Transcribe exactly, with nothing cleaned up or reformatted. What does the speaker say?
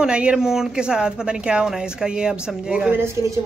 होना है ये रिमोट के साथ, पता नहीं क्या होना है इसका, ये अब समझेगा। मैंने इसके नीचे।